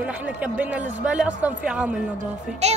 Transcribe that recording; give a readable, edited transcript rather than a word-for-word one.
نحن كبينا الزبالة أصلا في عامل نظافة. إيه.